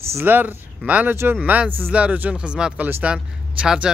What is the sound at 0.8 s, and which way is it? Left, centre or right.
Speech, right.